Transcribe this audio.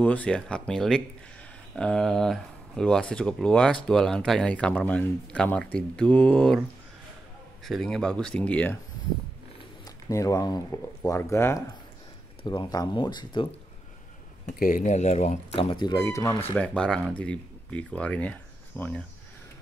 Ya, hak milik. Luasnya cukup luas, dua lantai, ini kamar mandi, kamar tidur, ceilingnya bagus, tinggi ya. Ini ruang keluarga, itu ruang tamu di situ. Oke, ini ada ruang kamar tidur lagi, cuma masih banyak barang, nanti dikeluarin ya semuanya.